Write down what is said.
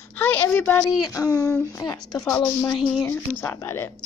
Hi everybody. I got stuff all over my hand. I'm sorry about that.